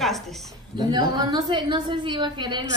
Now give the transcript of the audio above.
No sé si iba a querer.